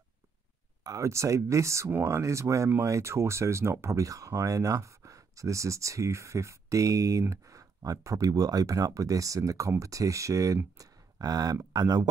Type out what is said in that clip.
I would say this one is where my torso is not probably high enough. So this is 215. I probably will open up with this in the competition. And I